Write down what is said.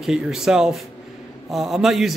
Yourself. I'm not using